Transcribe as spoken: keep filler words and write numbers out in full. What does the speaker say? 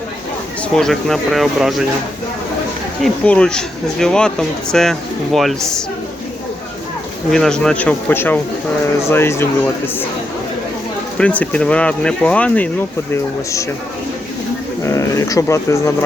Схожих на Преображення. І поруч з Віватом це Вальс. Він аж почав, почав е, заізюмлюватись. В принципі, виноград непоганий, але подивимось ще. Е, якщо брати з.